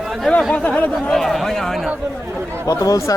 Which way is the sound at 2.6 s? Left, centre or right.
Left.